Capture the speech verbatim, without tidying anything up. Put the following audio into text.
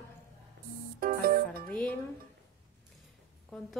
Al jardín. Con